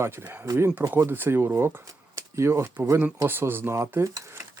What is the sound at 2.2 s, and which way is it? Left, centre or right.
Speech, right.